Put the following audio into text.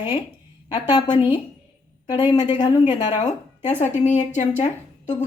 आहे. आता आपण ही कढईमध्ये घालून घेणार आहोत. त्यासाठी मी एक चमचा तूप.